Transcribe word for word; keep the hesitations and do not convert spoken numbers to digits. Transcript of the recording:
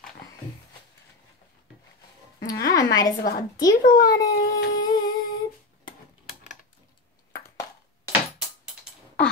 Now I might as well doodle on it.